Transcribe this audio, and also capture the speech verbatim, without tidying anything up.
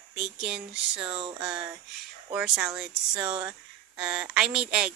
bacon, so uh, or salad. So uh, I made eggs.